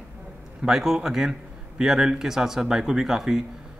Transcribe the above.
बाइको again PRL के साथ साथ बाइको भी काफ़ी।